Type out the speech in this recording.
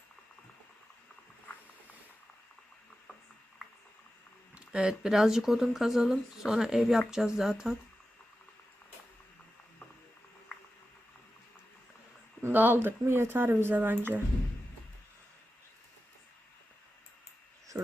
Evet, birazcık odun kazalım. Sonra ev yapacağız zaten. Bunu da aldık mı yeter bize bence.